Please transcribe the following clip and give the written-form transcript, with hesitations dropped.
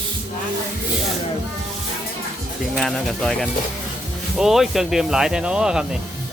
เนี่ย ทีมงานนั่นก็ซอยกัน โอ้ย เครื่องดื่มหลายแท้เนาะครับนี่